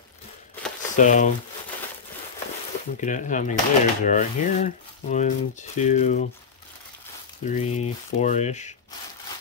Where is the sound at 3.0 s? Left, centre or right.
Left.